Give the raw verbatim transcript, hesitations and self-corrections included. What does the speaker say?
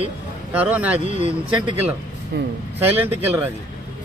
Corona అది instant killer, silent killer అది.